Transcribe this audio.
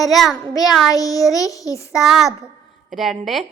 ബിഗൈരി ഹിസാബ്. 2.